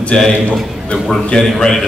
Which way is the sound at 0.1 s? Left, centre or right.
Centre.